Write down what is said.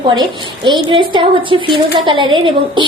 পরে এই ড্রেসটা হচ্ছে ফিরোজা কালারের এবং